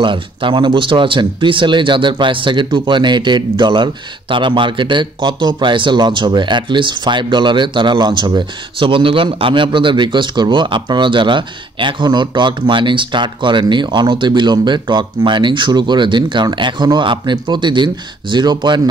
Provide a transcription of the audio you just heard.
তার মানে বুঝতে পারছেন, প্রিসেলে যাদের প্রাইস থাকে $2.88, তারা মার্কেটে কত প্রাইসে লঞ্চ হবে? অ্যাটলিস্ট $5 তারা লঞ্চ হবে। সো বন্ধুগণ, আমি আপনাদের রিকোয়েস্ট করব, আপনারা যারা এখনও টক্ট মাইনিং স্টার্ট করেননি, অনতিবিলম্বে টক্ট মাইনিং শুরু করে দিন, কারণ এখনও আপনি প্রতিদিন 0.